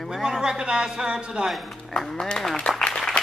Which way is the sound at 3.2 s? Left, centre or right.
Left.